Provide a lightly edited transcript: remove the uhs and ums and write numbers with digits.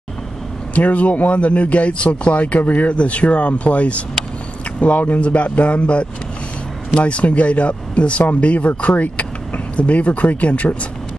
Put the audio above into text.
Here's what one of the new gates look like over here at this Huron place. Logging's about done, but nice new gate up. This on Beaver Creek, the Beaver Creek entrance.